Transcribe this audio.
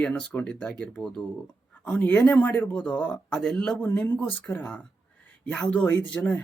ಅನ್ನಿಸ್ಕೊಂಡಿದ್ದಾಗಿರ್ಬೋದು, ಅವನು ಏನೇ ಮಾಡಿರ್ಬೋದೋ ಅದೆಲ್ಲವೂ ನಿಮಗೋಸ್ಕರ. ಯಾವುದೋ 5 ಜನ.